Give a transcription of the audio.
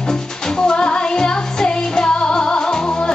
Why not say no?